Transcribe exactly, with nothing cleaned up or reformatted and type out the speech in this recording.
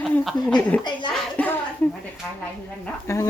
ใส่ลายก่อน ไม่ได้ขายหลายเฮือนเนาะ